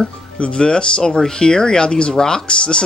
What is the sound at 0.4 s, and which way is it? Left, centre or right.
Speech, left.